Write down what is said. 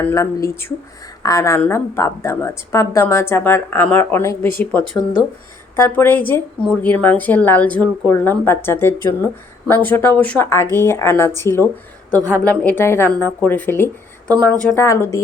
আনলাম লিচু আর আনলাম পাবদা মাছ। পাবদা মাছ আবার আমার অনেক বেশি পছন্দ। তারপরে এই যে মুরগির মাংসের লাল ঝোল করলাম বাচ্চাদের জন্য। মাংসটা অবশ্য আগেই আনা ছিল, তো ভাবলাম এটাই রান্না করে ফেলি। তো মাংসটা আলু দিয়ে।